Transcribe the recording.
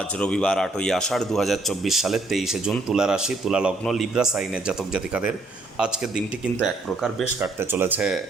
আজ রবিবার 8ই আষাঢ় 2024 সালের 23শে জুন তুলা রাশি, তুলা লগ্ন, লিব্রা সাইনের জাতক জাতিকাদের আজকের দিনটি কিন্তু এক প্রকার বেশ কাটতে চলেছে।